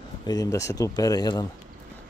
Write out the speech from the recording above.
Vidim da se tu pere jedan.